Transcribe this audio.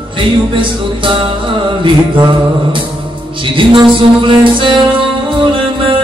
Te iubesc totalitate și din nou sufletelul meu.